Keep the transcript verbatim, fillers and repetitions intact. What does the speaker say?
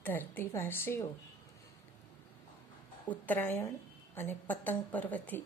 ધરતીવાસીઓ, ઉત્તરાયણ અને પતંગ પર્વથી.